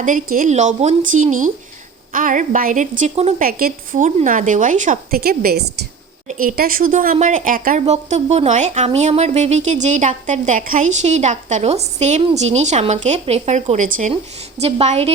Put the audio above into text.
তাদেরকে লবণ, চিনি আর বাইরের যে কোনো প্যাকেট ফুড না দেওয়াই সবথেকে বেস্ট। এটা শুধু আমার একার বক্তব্য নয়, আমি আমার বেবিকে যেই ডাক্তার দেখাই সেই ডাক্তারও সেম জিনিস আমাকে প্রেফার করেছেন যে বাইরে।